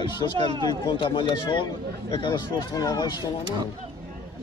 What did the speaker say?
Se eles querem ter conta a malha só, aquelas pessoas estão lá abaixo, estão lá mal.